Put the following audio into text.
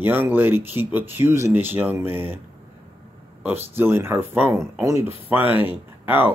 Young lady keep accusing this young man of stealing her phone, only to find out.